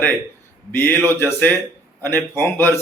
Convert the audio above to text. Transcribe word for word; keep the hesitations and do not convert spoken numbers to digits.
BLO જશે અને form ભરશે.